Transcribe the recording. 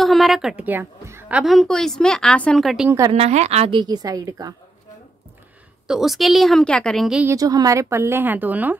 तो हमारा कट गया। अब हमको इसमें आसन कटिंग करना है आगे की साइड का। तो उसके लिए हम क्या करेंगे, ये जो हमारे पल्ले हैं दोनों,